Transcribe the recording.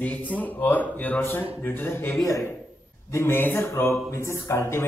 Leaching or erosion due to the heavy rain. The major crop which is cultivated.